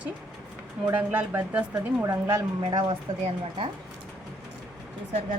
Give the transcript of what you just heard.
3 అంగుళాలు బద్ది వస్తుంది, 3 అంగుళాలు మెడ వస్తుంది అనమాట. చూసారు కదా.